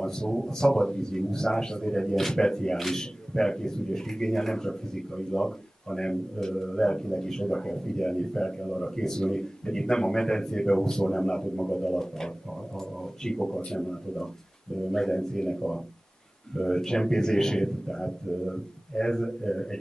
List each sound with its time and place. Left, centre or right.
0.0 s a man's voice: centre